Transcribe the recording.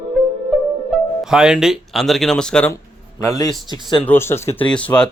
Hi అండి, అందరికీ నమస్కారం. నల్లీస్ చిక్స్ అండ్ రోస్టర్స్కి తిరిగి స్వాగతం.